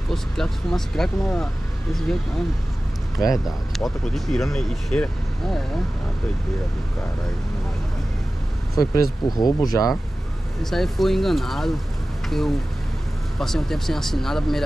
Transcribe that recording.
Fosse crack, se fumasse crack, não era desse jeito não. Verdade. Bota com dipirona e cheira. É. Ah, doideira do caralho. Foi preso por roubo já. Isso aí foi enganado. Eu passei um tempo sem assinar a primeira.